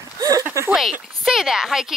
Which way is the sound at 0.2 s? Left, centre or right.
Right.